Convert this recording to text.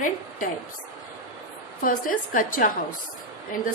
Types. First is Katcha house and the